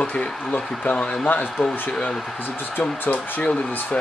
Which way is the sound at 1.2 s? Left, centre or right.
Left.